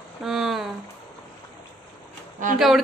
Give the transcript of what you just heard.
ఇంకా.